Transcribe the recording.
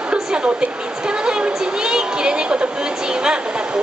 ロシアの追っ手に見つからないうちにキレネンコとプーチンはまた。